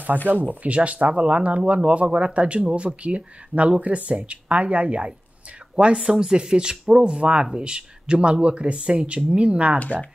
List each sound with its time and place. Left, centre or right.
0.3 s speech: right
5.9 s speech: centre